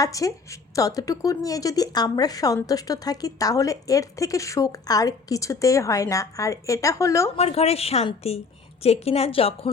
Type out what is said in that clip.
আছে ততটুকু নিয়ে যদি আমরা সন্তুষ্ট থাকি তাহলে এর থেকে সুখ আর কিছুতেই হয় না। আর এটা হলো আমার ঘরের শান্তি, যে কিনা যখন।